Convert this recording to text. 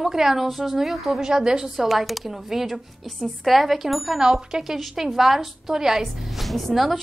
Como criar anúncios no YouTube, já deixa o seu like aqui no vídeo e se inscreve aqui no canal, porque aqui a gente tem vários tutoriais ensinando a